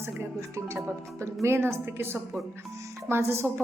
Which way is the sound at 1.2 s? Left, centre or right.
Right.